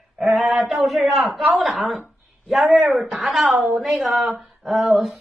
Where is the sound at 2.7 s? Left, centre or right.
Centre.